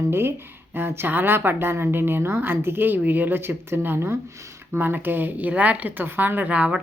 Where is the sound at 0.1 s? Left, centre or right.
Right.